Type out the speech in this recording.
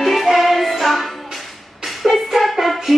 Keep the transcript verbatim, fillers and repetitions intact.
Kick and stop. Please.